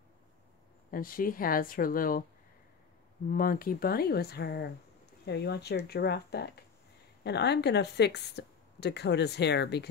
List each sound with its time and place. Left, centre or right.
0.9 s speech: left
3.3 s a woman's voice: left